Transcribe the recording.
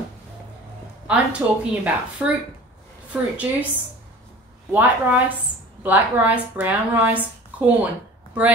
I'm talking about fruit, fruit juice, white rice, black rice, brown rice, corn, bread.